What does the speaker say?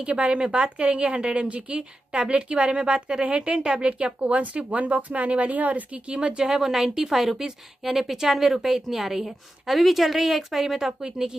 के बारे में बात करेंगे। 100 mg की टैबलेट के बारे में बात कर रहे हैं। 10 टैबलेट की आपको 1 स्ट्रिप 1 बॉक्स में आने वाली है और इसकी कीमत जो है वो 95 रुपीज़ यानी 95 रुपये इतनी आ रही है। अभी भी चल रही है एक्सपायरी में, तो आपको इतने की।